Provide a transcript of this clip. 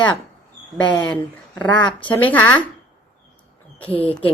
บ แบน ราบใช่ไหมคะ โอเคเก่ง